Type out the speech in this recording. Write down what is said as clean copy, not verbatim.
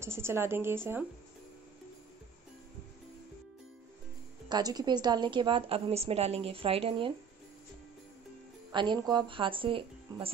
अच्छे से चला देंगे इसे हम। काजू की पेस्ट डालने के बाद अब हम इसमें डालेंगे fried onion. Onion को आप हाथ से मसल।